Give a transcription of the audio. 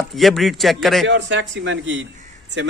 ये breed check करें। Pure sex semen की।